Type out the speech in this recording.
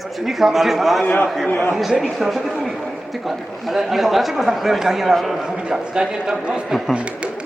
Michał, jeżeli ktoś, to tylko Michał. Tylko Michał. Michał, dlaczego zamknąłeś Daniela w ubikacji? Daniel tam konspekt.